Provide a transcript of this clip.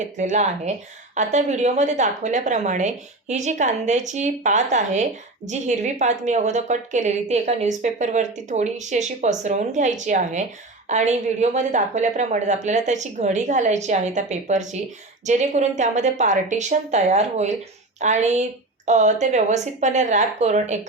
घेतलेला आहे. आता व्हिडिओमध्ये दाखवल्याप्रमाणे ही जी कांद्याची पात आहे, जी हिरवी पात मी अगोदर कट केलेली, ती एका न्यूजपेपरवरती थोडीशी अशी पसरवून घ्यायची आहे आणि व्हिडिओमध्ये दाखवल्याप्रमाणे आपल्याला त्याची घडी घालायची आहे त्या पेपरची, जेणेकरून त्यामध्ये पार्टिशन तयार होईल आणि ते व्यवस्थितपणे रॅप करून एका.